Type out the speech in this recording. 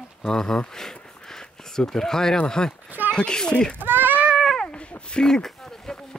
Aha. Super. Hai, Ariana, hai. Hai că e frig. Frig.